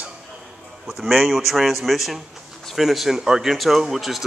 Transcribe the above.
With the manual transmission. It's finished in Argento, which is